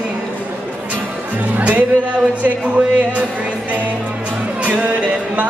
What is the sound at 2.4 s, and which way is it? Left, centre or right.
Speech, right.